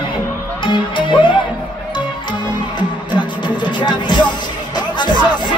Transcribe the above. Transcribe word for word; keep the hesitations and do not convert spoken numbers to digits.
딱히 부족함이 없지. I'm so.